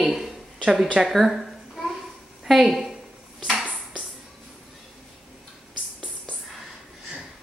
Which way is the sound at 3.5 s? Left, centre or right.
Centre.